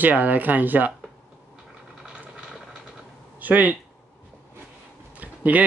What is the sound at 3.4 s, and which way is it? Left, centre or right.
Speech, right.